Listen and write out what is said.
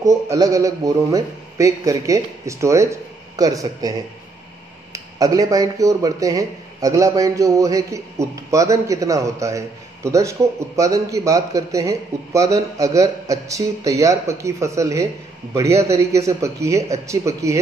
को अलग अलग बोरों में पैक करके स्टोरेज कर सकते हैं। अगले पॉइंट की ओर बढ़ते हैं। अगला पॉइंट जो वो है कि उत्पादन कितना होता है। तो दर्शकों, उत्पादन की बात करते हैं। उत्पादन अगर अच्छी तैयार पकी फसल है, बढ़िया तरीके से पकी है, अच्छी पकी है।